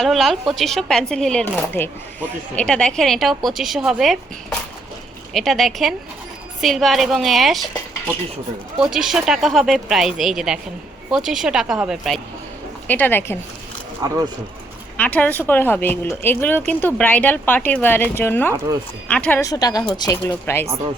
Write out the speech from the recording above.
কালো লাল 2500, পেন্সিল হিলের মধ্যে। 2500। এটা দেখেন, এটাও 2500 হবে। এটা দেখেন, সিলভার এবং অ্যাশ। 2500 টাকা। 2500 টাকা হবে প্রাইস। এই যে দেখেন, 2500 টাকা হবে প্রাইস। এটা দেখেন। 1800। 1800 করে হবে এগুলো। এগুলো কিন্তু ব্রাইডাল পার্টি ওয়্যারের জন্য। 1800। 1800 টাকা হচ্ছে এগুলো প্রাইস। 1800।